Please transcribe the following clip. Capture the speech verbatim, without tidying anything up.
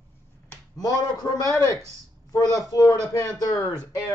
Monochromatics for the Florida Panthers,